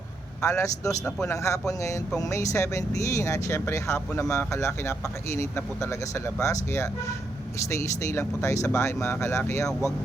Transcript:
Alas 2 na po ng hapon ngayon pong May 17 at syempre hapon na, mga kalaki, napakainit na po talaga sa labas, kaya stay-stay lang po tayo sa bahay, mga kalaki, ha. Huwag